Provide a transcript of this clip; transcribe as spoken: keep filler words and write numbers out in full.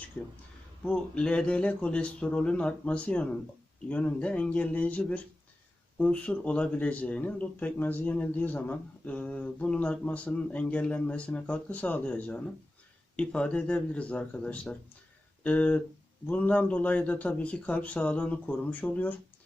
Çıkıyor. Bu L D L kolesterolün artması yönün, yönünde engelleyici bir unsur olabileceğini, dut pekmezi yenildiği zaman e, bunun artmasının engellenmesine katkı sağlayacağını ifade edebiliriz arkadaşlar. E, bundan dolayı da tabii ki kalp sağlığını korumuş oluyor.